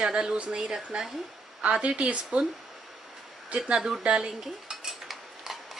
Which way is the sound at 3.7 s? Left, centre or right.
Centre.